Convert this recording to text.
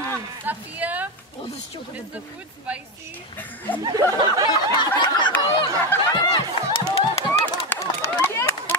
Sophia, is the food spicy? Yes.